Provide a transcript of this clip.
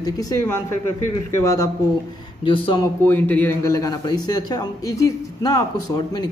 किसी भी मान फैक्टर, फिर उसके बाद आपको जो सम ऑफ को इंटीरियर एंगल लगाना पड़ा। इससे अच्छा हम इजी जितना आपको शॉर्ट में।